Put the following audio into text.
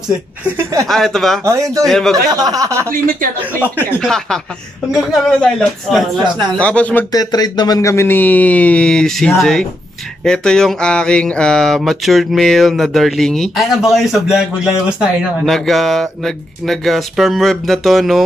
Eh. Ah, ito ba? Oh, yun to eh. Ayan, Off limit yan, off limit yan. Hanggang ano na tayo, last, Oh, last na. Tapos magte-trade naman kami ni CJ. Ito yung aking matured male na Darlingi. Ay, ano ba kayo sa vlog? Maglalabas tayo ng ano. Nag sperm web na to no.